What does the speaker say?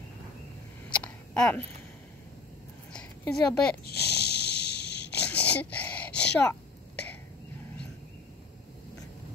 He's a bit shocked.